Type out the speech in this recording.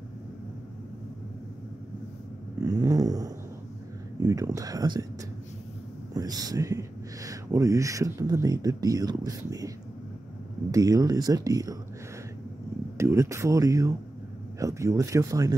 No, you don't have it. I see. Well, you shouldn't have made a deal with me. Deal is a deal. Do it for you, help you with your finances.